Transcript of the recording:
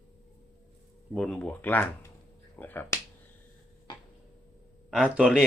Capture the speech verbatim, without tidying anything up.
บนบวกล่าง นะครับ อ่าตัวเลข